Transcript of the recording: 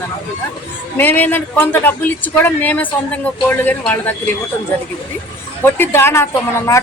అనమాట. మేమేంటంటే కొంత డబ్బులు ఇచ్చి కూడా మేమే సొంతంగా కోళ్ళు కానీ వాళ్ళ దగ్గర ఇవ్వటం జరిగింది. కొట్టి దానాతో మన నాటు.